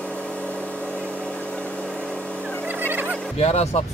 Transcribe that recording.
11 7।